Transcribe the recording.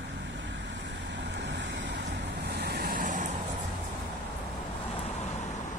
(no speech)